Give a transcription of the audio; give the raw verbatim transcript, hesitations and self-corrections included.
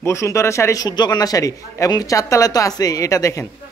বসুন্ধরা শাড়ি, সূর্যকন্যা শাড়ি এবং চারতলায় তো আছে। এটা দেখেন।